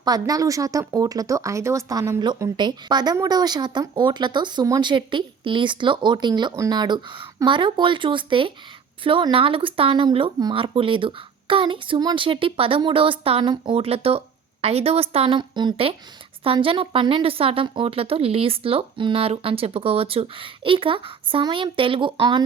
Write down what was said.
14% ఓట్లతో ఐదవ స్థానంలో ఉంటే 13% ఓట్లతో సుమన్ శెట్టి లీస్ట్లో ఓటింగ్లో ఉన్నాడు. మరో పోల్ చూస్తే ఫ్లో 4 స్థానంలో మార్పు లేదు. కానీ సుమన్ శెట్టి 13వ స్థానం ఓట్లతో ఐదవ స్థానం ఉంటే సంజన 12% ఓట్లతో లీస్ట్లో ఉన్నారు అని చెప్పుకోవచ్చు. ఇక సమయం తెలుగు ఆన్.